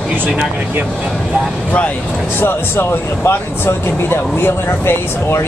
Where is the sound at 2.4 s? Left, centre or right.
Left.